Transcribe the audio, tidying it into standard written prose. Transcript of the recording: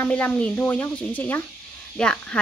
55.000 thôi nhá cô chú anh chị nhá. Dạ.